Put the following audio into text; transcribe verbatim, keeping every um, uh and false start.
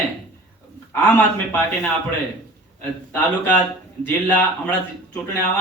આમ આદમી પાર્ટીના આપણે તાલુકા, જિલ્લા, હમણાં ચૂંટણી આવવાની.